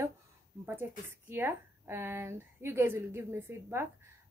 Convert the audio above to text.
Mpate kusikia and you guys will give me feedback.